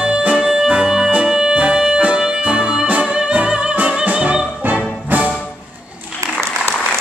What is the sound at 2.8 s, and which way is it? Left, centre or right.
Music, right.